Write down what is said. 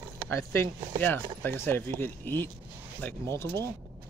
I think, yeah, like I said, if you could eat like multiple,